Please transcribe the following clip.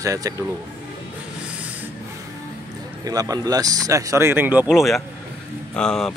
Saya cek dulu. Ring 18, sorry, ring 20 ya.